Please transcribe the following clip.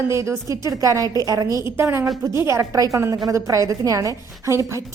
എന്ത് ചെയ്തു, സ്കിറ്റ് എടുക്കാനായിട്ട് ഇറങ്ങി. ഇത്തവണ ഞങ്ങൾ പുതിയ ക്യാരക്ടറായി കൊണ്ടു നിൽക്കുന്നത് പ്രേതത്തിനെയാണ്. അതിന് പറ്റിയ